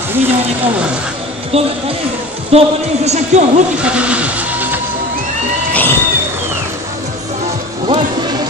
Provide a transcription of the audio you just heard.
Видимо, никого. Кто болеет за «Шахтер», руки поднимите. 23.